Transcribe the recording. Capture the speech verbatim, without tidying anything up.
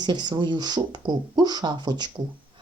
Свою шубку у шафочку.